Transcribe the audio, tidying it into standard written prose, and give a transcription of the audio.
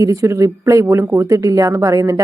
തിരിച്ചൊരു റിപ്ലൈ പോലും കൊടുത്തിട്ടില്ല എന്ന് പറയുന്നുണ്ട്.